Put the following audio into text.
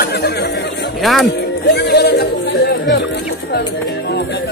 Yan.